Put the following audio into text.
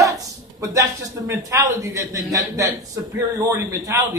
But that's just the mentality that superiority mentality.